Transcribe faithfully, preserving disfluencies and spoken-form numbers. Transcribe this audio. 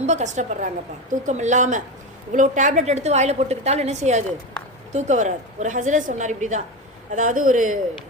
ரொம்ப கஷ்டப்படுறாங்கப்பா, தூக்கம் இல்லாமல். இவ்வளோ டேப்லெட் எடுத்து வாயில போட்டுக்கிட்டாலும் என்ன செய்யாது, தூக்கம் வராது. ஒரு ஹசரத் சொன்னார் இப்படி தான், அதாவது ஒரு.